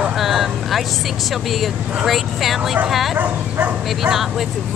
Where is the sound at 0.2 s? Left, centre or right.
Centre.